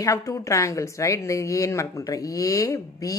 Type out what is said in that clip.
Have two triangles, right? இந்த ஏன்னு mark பண்ணுறேன். A B.